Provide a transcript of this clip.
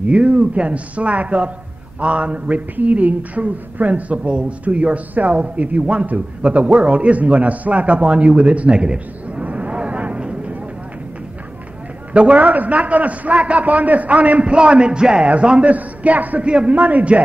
You can slack up on repeating truth principles to yourself if you want to, but the world isn't going to slack up on you with its negatives. The world is not going to slack up on this unemployment jazz, on this scarcity of money jazz.